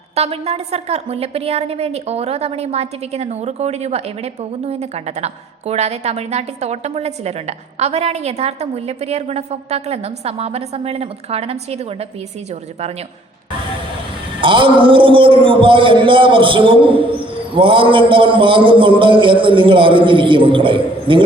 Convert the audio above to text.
തമിഴ്നാട് സർക്കാർ മുല്ലപ്പെരിയാറിന് വേണ്ടി ഓരോ തവണയും മാറ്റിവെക്കുന്ന 100 കോടി രൂപ എവിടെ പോകുന്നുവെന്ന് കണ്ടെത്തണം. കൂടാതെ തമിഴ്നാട്ടിൽ തോട്ടമുള്ള ചിലരുണ്ട്. അവരാണ് യഥാർത്ഥ മുല്ലപ്പെരിയാർ ഗുണഭോക്താക്കളെന്നും സമാപന സമ്മേളനം ഉദ്ഘാടനം ചെയ്തുകൊണ്ട് പി.സി. ജോർജ് പറഞ്ഞു. ആ 100 കോടി രൂപ എല്ലാ വർഷവും വാങ്ങേണ്ടവൻ വാങ്ങുന്നുണ്ട് എന്ന് നിങ്ങൾ അറിഞ്ഞിരിക്കുക മക്കളെ. നിങ്ങൾ.